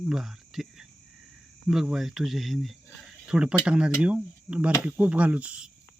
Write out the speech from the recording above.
बर, ठीक आहे. बघ बाय, तुझ्या ह्याने थोडं पटांगणात घेऊ, बारकी कोप घालूच.